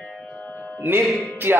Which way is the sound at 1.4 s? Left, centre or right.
Right.